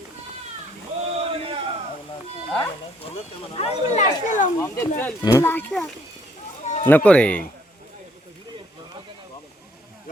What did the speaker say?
नको रे.